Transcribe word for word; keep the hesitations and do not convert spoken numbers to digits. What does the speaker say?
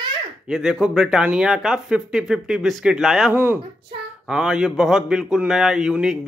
ये देखो ब्रिटानिया का fifty fifty biscuit लाया हूँ। अच्छा। हाँ, ये बहुत बिल्कुल नया यूनिक।